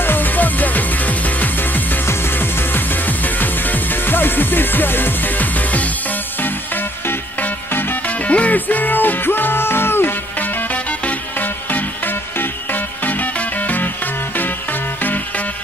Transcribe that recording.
On Monday. Jason Disco. Where's the old crew?